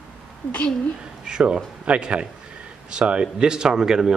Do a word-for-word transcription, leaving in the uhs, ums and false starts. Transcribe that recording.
Can you? Sure. Okay. So this time we're going to be